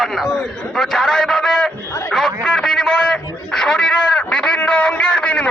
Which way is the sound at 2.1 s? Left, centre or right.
Centre.